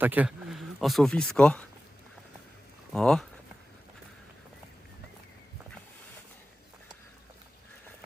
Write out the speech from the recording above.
Takie osuwisko. O.